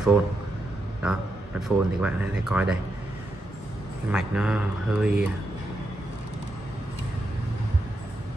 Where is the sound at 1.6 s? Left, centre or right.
Centre.